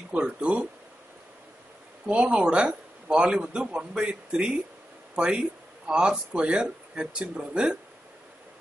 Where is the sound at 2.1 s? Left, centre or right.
Right.